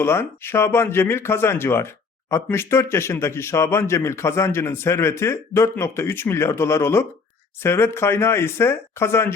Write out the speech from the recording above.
Olan Şaban Cemil Kazancı var. 64 yaşındaki Şaban Cemil Kazancı'nın serveti 4.3 milyar dolar olup servet kaynağı ise Kazancı.